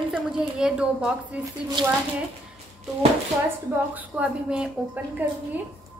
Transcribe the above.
से मुझे ये दो बॉक्स रिसीव हुआ है। तो फर्स्ट बॉक्स को अभी मैं ओपन करूँगी।